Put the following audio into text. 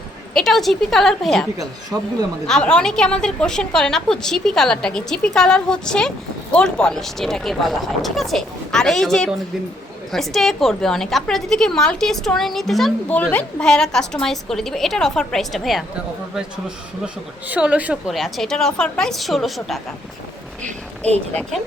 এটাও GP colour ভাইয়া? GP colour, সবগুলো আমাদের। আবার অনেকে আমাদের কোশ্চেন করেন, আপু জিপি কালারটাকে? জিপি কালার হচ্ছে গোল্ড পলিশ যেটাকে বলা হয়, ঠিক আছে? আর এই যে অনেকদিন থাকে। স্টে করবে অনেক। আপনারা যদি কি মাল্টি স্টোনে নিতে চান বলবেন, ভাইয়ারা কাস্টমাইজ করে দিবে। এটার অফার প্রাইসটা ভাইয়া? এটা অফার প্রাইস 1600 করে। 1600 করে। আচ্ছা, এটার অফার প্রাইস 1600 টাকা। এই যে দেখেন।